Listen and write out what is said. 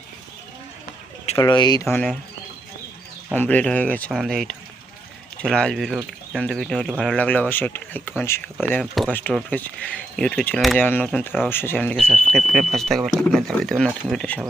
চলো, এই ধরনের কমপ্লিট হয়ে গেছে আমাদের এইটা। চলো, আজ ভিডিওটি পর্যন্ত। ভিডিওটি ভালো লাগলে অবশ্যই একটা like, comment, share করে দেবেন। প্রকাশ টোটোজ ইউটিউব চ্যানেলে যারা নতুন, তারা অবশ্যই চ্যানেলটিকে সাবস্ক্রাইব করে পাশে থাকা বেল আইকনে দাবিয়ে দেবেন নতুন ভিডিও সবার।